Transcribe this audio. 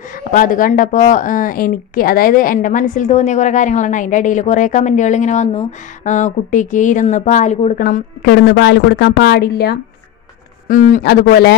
അപ്പോൾ അത് കണ്ടപ്പോൾ എനിക്ക്, അതായത് എന്റെ മനസ്സിൽ തോന്നിയ കുറേ കാര്യങ്ങളാണ്. അതിന്റെ ഇടയിൽ കുറേ കമൻറ്റുകൾ ഇങ്ങനെ വന്നു, കുട്ടിക്ക് ഇരുന്ന് പാല് കൊടുക്കണം, കിടന്ന് പാല് കൊടുക്കാൻ പാടില്ല, അതുപോലെ.